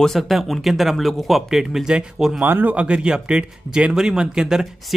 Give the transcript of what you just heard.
हो सकता है उनके अंदर हम लोगों को अपडेट मिल जाए। और मान लो अगर ये अपडेट जनवरी मंथ के अंदर